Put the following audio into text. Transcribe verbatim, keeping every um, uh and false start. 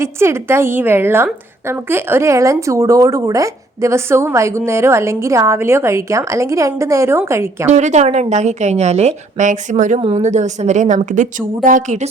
അരിച്ചെടുത്ത ഈ വെള്ളം നമുക്ക് ഒരു ഇളം ചൂടോടുകൂടെ ദിവസവും വൈകുന്നേരമോ അല്ലെങ്കിൽ രാവിലെയോ കഴിക്കാം, അല്ലെങ്കിൽ രണ്ട് നേരവും കഴിക്കാം. ഒരു തവണ ഉണ്ടാക്കി കഴിഞ്ഞാൽ മാക്സിമം ഒരു മൂന്ന് ദിവസം വരെ നമുക്കിത് ചൂടാക്കിയിട്ട്.